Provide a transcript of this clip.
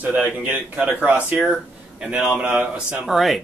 So that I can get it cut across here, and then I'm going to assemble. All right,